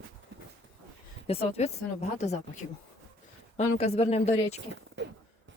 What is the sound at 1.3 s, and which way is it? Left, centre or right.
Speech, left.